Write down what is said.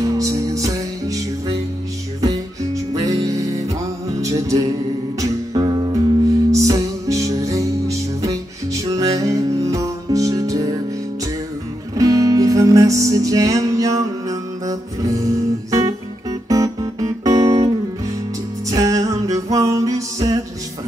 Sing and say, Cherie, Cherie, Cherie, won't you dare to sing, Cherie, Cherie, Cherie, won't you dare to leave a message and your number, please. Take the time to want to satisfy.